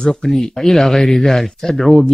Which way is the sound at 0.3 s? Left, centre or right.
Centre.